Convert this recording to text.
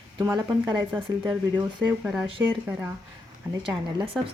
तुम्हाला पण करायचं असेल तर व्हिडिओ सेव्ह करा, शेअर करा आणि चॅनलला सबस्क्राईब.